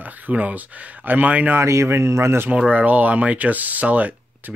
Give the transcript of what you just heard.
Who knows? I might not even run this motor at all. I might just sell it, to